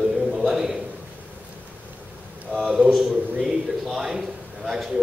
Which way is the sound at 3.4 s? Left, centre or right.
Centre.